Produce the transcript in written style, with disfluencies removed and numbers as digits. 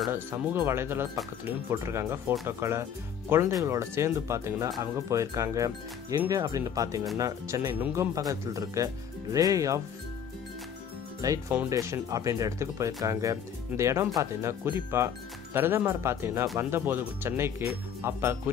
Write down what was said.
சமூக வலைதள பக்கத்துலேயும் போட்டிருக்காங்க ஃபோட்டோக்களை. குழந்தைகளோட சேர்ந்து பார்த்தீங்கன்னா அவங்க போயிருக்காங்க. எங்கே அப்படின்னு பார்த்தீங்கன்னா சென்னை நுங்கம்பாக்கத்தில் இருக்க ரே of light foundation அப்படின்ற இடத்துக்கு போயிருக்காங்க. இந்த இடம் பார்த்தீங்கன்னா குறிப்பாக பிரதமர் பார்த்தீங்கன்னா வந்தபோது சென்னைக்கு அப்போ.